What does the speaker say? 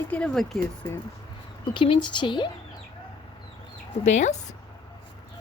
Çiçeklere bakıyorsun. Bu kimin çiçeği? Bu beyaz.